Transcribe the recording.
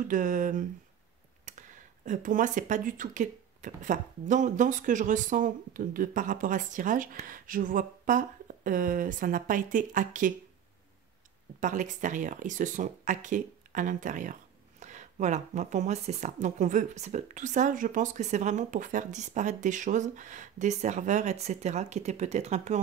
De... Pour moi, c'est pas du tout... Enfin, dans ce que je ressens par rapport à ce tirage, je vois pas... Ça n'a pas été hacké par l'extérieur. Ils se sont hackés à l'intérieur. Voilà, moi, pour moi, c'est ça. Donc, on veut... Tout ça, je pense que c'est vraiment pour faire disparaître des choses, des serveurs, etc., qui étaient peut-être un peu